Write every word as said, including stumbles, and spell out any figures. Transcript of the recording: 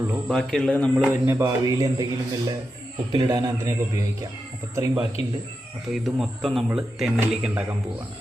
ഉള്ളൂ. ബാക്കിയുള്ളത് നമ്മൾ പിന്നെ ഭാവിയിൽ എന്തെങ്കിലും വല്ല ഉപ്പിലിടാൻ അതിനൊക്കെ ഉപയോഗിക്കാം. അപ്പോൾ ഇത്രയും ബാക്കിയുണ്ട്. അപ്പോൾ ഇത് മൊത്തം നമ്മൾ തേൻനെല്ലിക്ക ഉണ്ടാക്കാൻ പോവുകയാണ്.